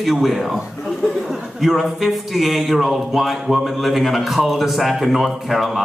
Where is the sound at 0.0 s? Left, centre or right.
Centre.